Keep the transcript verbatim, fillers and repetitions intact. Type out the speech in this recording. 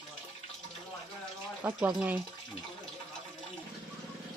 ก็จวกไง